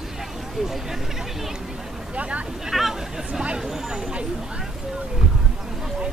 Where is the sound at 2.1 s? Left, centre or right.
Right.